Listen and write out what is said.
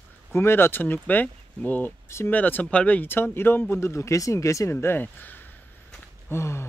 9m 1600, 뭐 10m 1800, 2000 이런 분들도 계시는데.